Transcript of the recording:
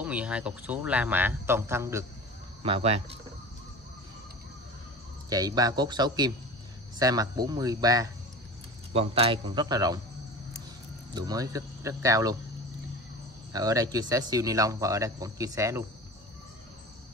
12 cột số La Mã, toàn thân được mạ vàng, chạy 3 cốt 6 kim, size mặt 43, vòng tay cũng rất là rộng, độ mới rất rất cao luôn. Ở đây chưa xé siêu ni lông và ở đây vẫn chưa xé luôn.